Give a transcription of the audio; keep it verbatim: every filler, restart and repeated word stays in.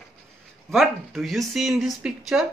What do you see in this picture?